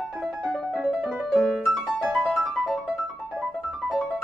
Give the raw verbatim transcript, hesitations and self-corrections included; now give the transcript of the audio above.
(no speech)